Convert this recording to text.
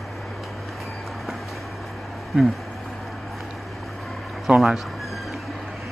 So nice.